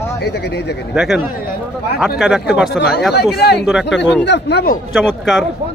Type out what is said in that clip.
দেখেন আটকায় রাখতে পারছে না, এত সুন্দর একটা গরু, চমৎকার।